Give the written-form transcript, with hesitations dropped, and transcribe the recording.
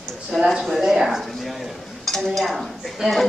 So that's where they are. In the islands. In the islands. And